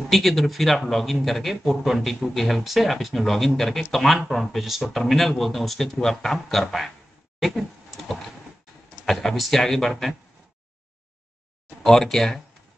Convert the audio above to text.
Putty के through फिर आप लॉगिन करके पोर्ट 22 की हेल्प से आप इसमें लॉगिन करके कमांड प्रॉम्प्ट पे, जिसको टर्मिनल बोलते हैं, उसके थ्रू आप काम कर पाएंगे। ठीक है, ओके। अच्छा, अब इसके आगे बढ़ते हैं और क्या है।